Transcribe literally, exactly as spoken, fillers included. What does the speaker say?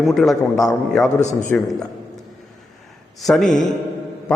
ബുദ്ധിമുട്ടുകളൊക്കെ ഉണ്ടാകും, യാതൊരു സംശയവുമില്ല. ശനി.